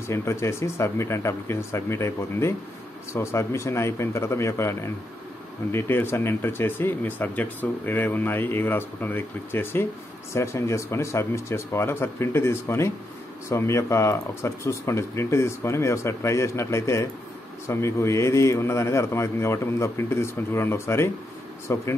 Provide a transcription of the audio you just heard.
Enter చేసి submit అంటే application submit అయిపోతుంది. సో సబ్మిషన్ అయిపోయిన తర్వాత మీ యొక్క డీటెయిల్స్ అన్ని ఎంటర్ చేసి మీ సబ్జెక్ట్స్ ఏవేవి ఉన్నాయి, ఏవి రాసుకుంటున్నది క్లిక్ చేసి సెలెక్షన్ చేసుకొని సబ్మిట్ చేసుకోవాలి. ఒకసారి ప్రింట్ తీసుకొని సో మీ యొక్క ఒకసారి చూసుకోండి. ప్రింట్ తీసుకొని మీరు ఒకసారి ట్రై చేసినట్లయితే సో మీకు ఏది ఉన్నదనేది అర్థమవుతుంది. కాబట్టి ముందు ప్రింట్ తీసుకొని చూడండి ఒకసారి. So print.